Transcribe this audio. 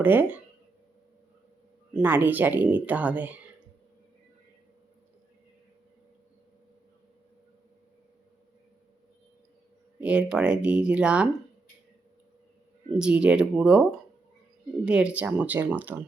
করে নাড়িয়ে চাড়িয়ে নিতে হবে। এরপরে দিয়ে দিলাম জিরের গুঁড়ো 1.5 চামচের মতন।